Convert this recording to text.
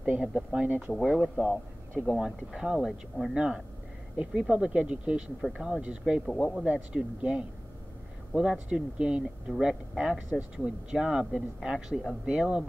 They have the financial wherewithal to go on to college or not. A free public education for college is great, but what will that student gain? Will that student gain direct access to a job that is actually available?